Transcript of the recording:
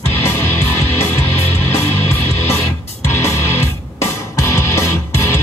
(no speech)